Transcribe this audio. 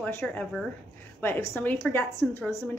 Dishwasher ever. But if somebody forgets and throws them